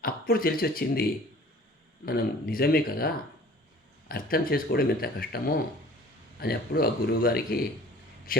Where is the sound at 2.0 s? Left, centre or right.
Left.